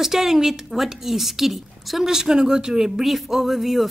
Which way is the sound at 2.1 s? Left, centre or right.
Centre.